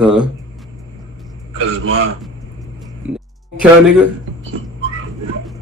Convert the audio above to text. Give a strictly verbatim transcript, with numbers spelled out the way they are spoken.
Huh? Cause it's mine. Care, nigga.